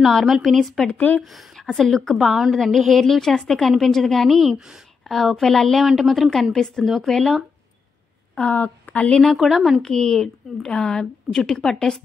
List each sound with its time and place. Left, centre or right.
0.0 s a woman's voice: centre
0.9 s speech: left
1.2 s a woman's voice: centre
2.2 s a woman's voice: centre
4.6 s a woman's voice: centre
5.0 s speech: centre
5.9 s a woman's voice: centre
6.5 s a woman's voice: centre
8.5 s a woman's voice: left
9.3 s a woman's voice: centre
9.9 s speech: centre